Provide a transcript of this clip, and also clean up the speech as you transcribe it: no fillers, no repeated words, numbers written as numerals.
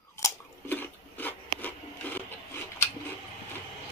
(no speech)